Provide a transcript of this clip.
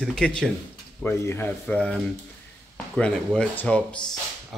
To the kitchen, where you have granite worktops.